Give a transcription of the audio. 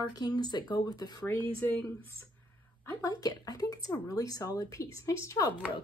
Markings that go with the phrasings. I like it. I think it's a really solid piece. Nice job, Royal.